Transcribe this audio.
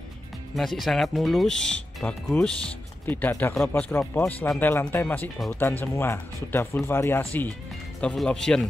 Masih sangat mulus, bagus, tidak ada kropos-kropos, lantai-lantai masih bautan semua, sudah full variasi atau full option.